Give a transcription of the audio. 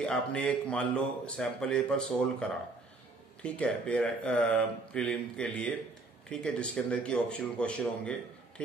आपने एक मान लो sample paper solve करा, ठीक है, प्रीलिम के लिए, ठीक है, जिसके अंदर की ऑप्शनल क्वेश्चन होंगे।